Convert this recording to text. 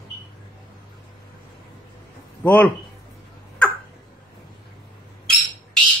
बोल।